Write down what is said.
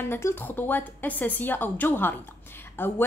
عندنا ثلاث خطوات أساسية أو جوهرية. أول.